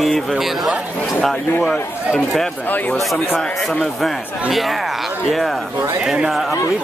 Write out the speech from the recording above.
It was, you were in Burbank. It was some event. You know? Yeah. Yeah. And I believe.